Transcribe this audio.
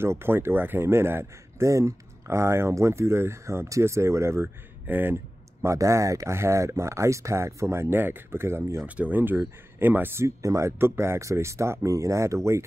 Point to where I came in at. Then I went through the TSA or whatever, and my bag, I had my ice pack for my neck because I'm still injured, in my suit, in my book bag. So they stopped me, and I had to wait.